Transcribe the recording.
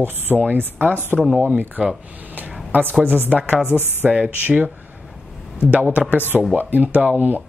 Proporções astronômicas as coisas da casa 7 da outra pessoa. Então,